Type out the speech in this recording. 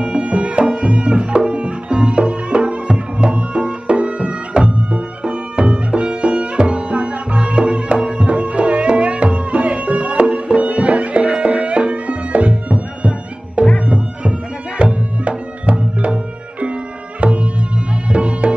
(no speech)